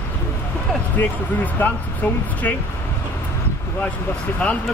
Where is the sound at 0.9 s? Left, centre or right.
Left.